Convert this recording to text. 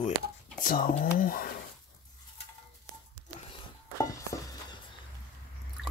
Całą.